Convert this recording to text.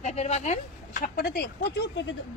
পেঁপের বাগান সবকটাতে প্রচুর পেঁপে।